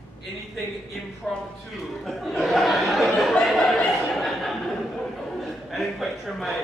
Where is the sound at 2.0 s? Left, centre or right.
Centre.